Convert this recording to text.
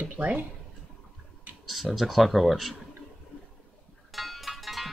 To play? So it's a clock or watch.